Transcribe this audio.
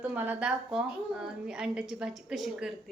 तुम्हाला दाखव मी अंड्याची भाजी कशी करते.